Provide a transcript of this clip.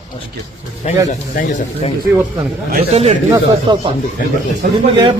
Thank you sir, thank you sir, thank you. ಇವತ್ತು ನನಗೆ ಇನ್ನ ಸ್ವಲ್ಪ ಸ್ವಲ್ಪ ನಿಮಗೆ.